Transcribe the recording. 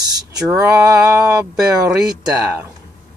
Strawberita.